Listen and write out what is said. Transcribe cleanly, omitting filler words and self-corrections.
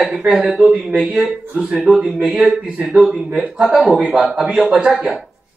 कि पहले 2 दिन में ये, दूसरे 2 दिन में ये, तीसरे 2 दिन में खत्म हो गई बात। अभी अब बचा क्या?